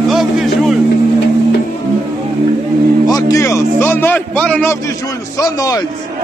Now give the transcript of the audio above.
9 de junho. Aqui, ó, só nós para 9 de junho, só nós.